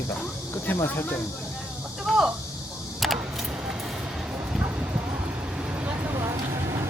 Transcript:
끝에만 살짝. 뜨거워.